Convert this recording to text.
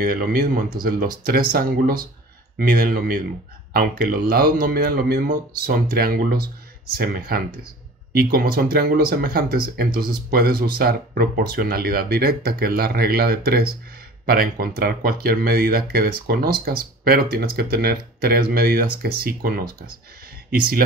Mide lo mismo, entonces los tres ángulos miden lo mismo. Aunque los lados no midan lo mismo, son triángulos semejantes. Y como son triángulos semejantes, entonces puedes usar proporcionalidad directa, que es la regla de tres, para encontrar cualquier medida que desconozcas, pero tienes que tener tres medidas que sí conozcas. Y si